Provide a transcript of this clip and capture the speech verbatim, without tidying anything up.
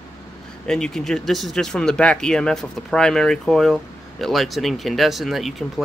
And you can just, this is just from the back E M F of the primary coil. It lights an incandescent that you can play.